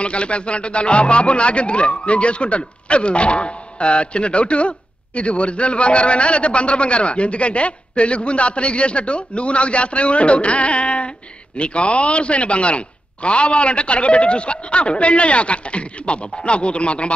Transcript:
కలిపేస్తానంటే ఆ పాపం నాకెందుకులే, నేను చేసుకుంటాను. చిన్న డౌట్, ఇది ఒరిజినల్ బంగారమేనా లేకపోతే బందరు బంగారమా? ఎందుకంటే పెళ్లికి ముందు అత్త నీకు చేసినట్టు నువ్వు నాకు చేస్తున్నావు డౌట్. నీ కావాల్సిన బంగారం కావాలంటే కరగబెట్టి చూసుకో. పెళ్ళయ్యాక బాబా నా కూతురు మాత్రం.